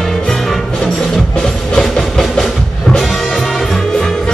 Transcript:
(no speech)